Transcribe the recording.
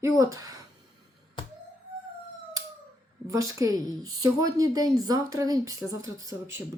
І от важкий сьогодні день, завтра день, післязавтра це взагалі буде.